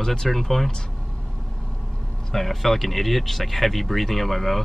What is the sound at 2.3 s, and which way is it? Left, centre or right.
Speech, centre.